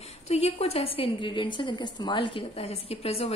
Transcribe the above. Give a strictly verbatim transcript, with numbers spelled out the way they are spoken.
तो ये कुछ ऐसे इंग्रेडिएंट्स हैं जिनका इस्तेमाल किया जाता है, जैसे कि प्रिजर्वेटिव।